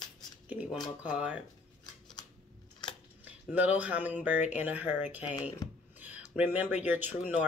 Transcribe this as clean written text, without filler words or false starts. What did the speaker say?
Give me one more card. Little hummingbird in a hurricane. Remember your true north.